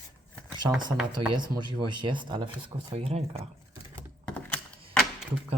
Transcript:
Szansa na to jest, możliwość jest, ale wszystko w Twoich rękach. Próbka.